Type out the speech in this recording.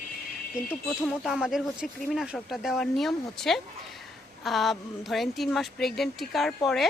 কিন্তু প্রথমত আমাদের হচ্ছে কৃমিনাশকটা দেওয়ার নিয়ম হচ্ছে, ধরেন 3 মাস প্রেগনেন্ট টিকার পরে।